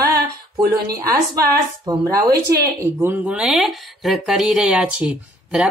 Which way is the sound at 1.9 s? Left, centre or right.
Right.